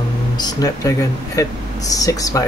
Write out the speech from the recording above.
Snapdragon 865.